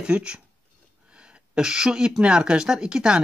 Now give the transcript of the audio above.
F3. Şu ip ne arkadaşlar? İki tane.